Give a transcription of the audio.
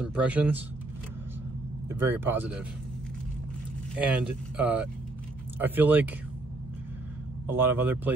Impressions, they're very positive. And I feel like a lot of other places.